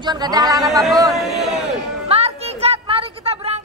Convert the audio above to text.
Tujuan gak ada halangan apapun. Mari kita berangkat.